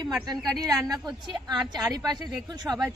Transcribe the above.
Mutton curry রান্না করছি। আর চারিপাশে দেখুন সবাই।